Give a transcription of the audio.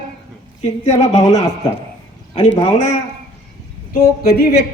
की त्याला भावना असतात आणि भावना तो कधी व्यक्त.